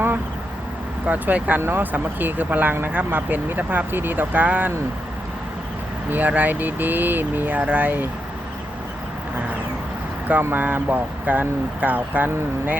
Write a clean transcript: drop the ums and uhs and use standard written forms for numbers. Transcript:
ก็ช่วยกันเนาะสามัคคีคือพลังนะครับ มาเป็นมิตรภาพที่ดีต่อกัน มีอะไรดีๆ มีอะไร ก็มาบอกกันกล่าวกันแนะ